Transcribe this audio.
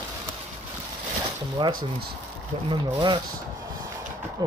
Some lessons, but nonetheless. Oh.